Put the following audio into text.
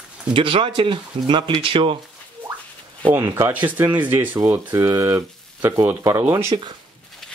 Держатель на плечо. Он качественный. Здесь вот такой вот поролончик.